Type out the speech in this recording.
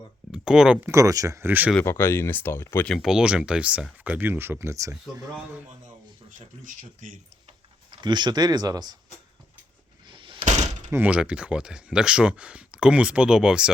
Короб. Ну, коротше, рішили поки її не ставити. Потім положимо та й все. В кабіну, щоб не цей. Собрали. На утро, ще плюс 4. Плюс 4 зараз? Ну, може, підхватить. Так що, кому сподобався.